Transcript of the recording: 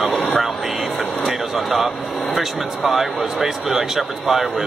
Ground beef and potatoes on top. Fisherman's pie was basically like shepherd's pie with